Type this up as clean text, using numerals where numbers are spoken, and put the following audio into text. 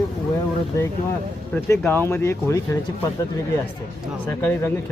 वयोवृद्ध आहे किंवा प्रत्येक गावामध्ये एक होळी खेळण्याची पद्धत वेगळी असते. सकाळी रंग.